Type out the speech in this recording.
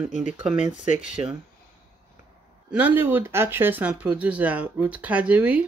In the comment section. Nollywood actress and producer Ruth Kadiri,